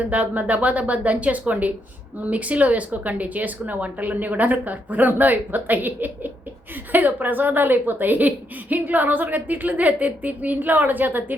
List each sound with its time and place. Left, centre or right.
0.0 s speech: right